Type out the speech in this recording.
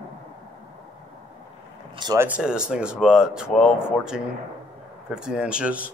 So I'd say this thing is about 12, 14, 15 inches.